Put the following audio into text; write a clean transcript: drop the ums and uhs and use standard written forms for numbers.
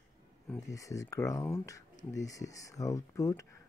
This is ground, this is output.